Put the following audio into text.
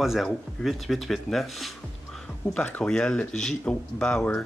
08889 ou par courriel jobauer.